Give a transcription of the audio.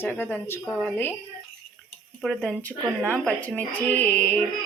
దంచుకోవాలి. ఇప్పుడు దంచుకున్న పచ్చిమిర్చి.